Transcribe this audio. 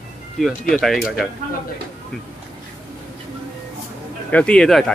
呢個抵呢個就，有啲嘢都係抵。